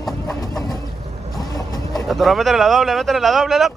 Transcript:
Otro, métele la doble, métele la doble, loco.